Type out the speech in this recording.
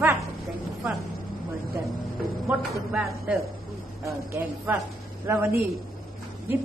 ฟัก แก๋งฟักเหมือนกั๋นหมดตึงบ้านเน่อ แก๋งฟัก แล้ววันนี้หยิบ